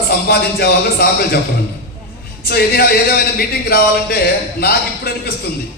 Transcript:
సంపాదించే వాళ్ళు సాకులు చెప్పరండి. సో ఏదేమైనా మీటింగ్కి రావాలంటే నాకు ఇప్పుడు అనిపిస్తుంది.